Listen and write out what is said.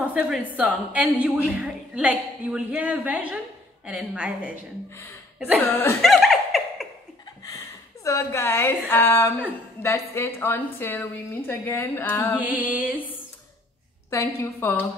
Our favorite song, and you will hear her version and then my version. So guys, that's it until we meet again. Yes. Thank you for